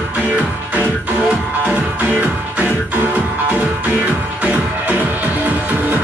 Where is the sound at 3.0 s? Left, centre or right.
Right.